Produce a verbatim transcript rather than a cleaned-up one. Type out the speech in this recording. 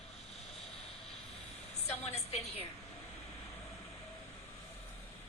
Someone has been here.